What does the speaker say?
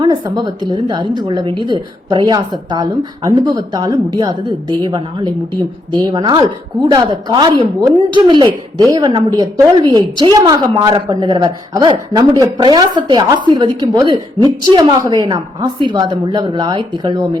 சம்பவத்திலிருந்து அறிந்து கொள்ள வேண்டியது, பிரயாசத்தாலும் அனுபவத்தாலும் முடியாதது தேவனாலே முடியும். தேவனால் கூடாத காரியம் ஒன்றுமில்லை. தேவன் நம்முடைய தோல்வியை ஜெயமாக மாற பண்ணுகிறவர். அவர் நம்முடைய பிரயாசத்தை ஆசீர்வதிக்கும் போது நிச்சயமாகவே நாம் ஆசீர்வாதம் உள்ளவர்களாய் திகழ்வோம்.